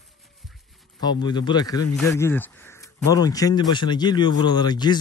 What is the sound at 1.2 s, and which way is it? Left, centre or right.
Speech, centre.